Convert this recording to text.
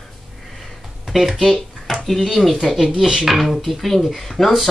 Perché il limite è 10 minuti, quindi non so.